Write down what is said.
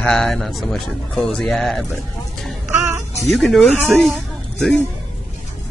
High, not so much to close the eye, but you can do it. See? See?